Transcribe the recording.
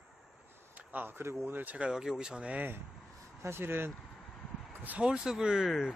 아, 그리고 오늘 제가 여기 오기 전에 사실은 그 서울숲을